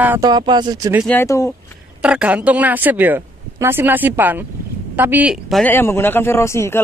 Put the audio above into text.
Atau apa sejenisnya itu tergantung nasib ya, nasib-nasiban. Tapi banyak yang menggunakan Feroci.